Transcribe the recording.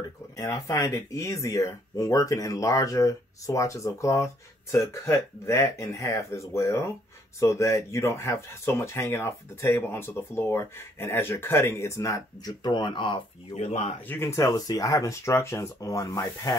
And I find it easier when working in larger swatches of cloth to cut that in half as well, so that you don't have so much hanging off the table onto the floor, and as you're cutting, it's not throwing off your lines. You can tell, see, I have instructions on my pattern.